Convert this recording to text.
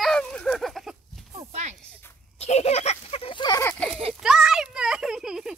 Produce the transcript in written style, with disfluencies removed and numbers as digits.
Oh, thanks. Diamond!